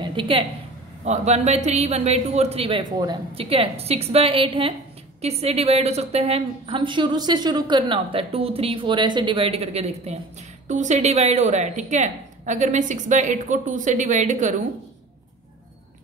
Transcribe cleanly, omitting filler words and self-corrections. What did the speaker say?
ठीक है, और 1/3, 1/2 और 3/4 है, ठीक है। 6/8 है, किससे डिवाइड हो सकता है? हम शुरू से शुरू करना होता है, 2 3 4 ऐसे डिवाइड करके देखते हैं। 2 से डिवाइड हो रहा है, ठीक है। अगर मैं 6/8 को 2 से डिवाइड करूं।